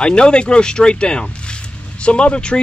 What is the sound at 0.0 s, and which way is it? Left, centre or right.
Speech, left.